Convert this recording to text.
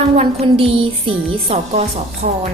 รางวัลคนดี ศรี สกสค.